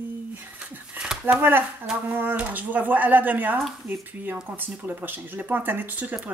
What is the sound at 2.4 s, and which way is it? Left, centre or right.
Speech, right.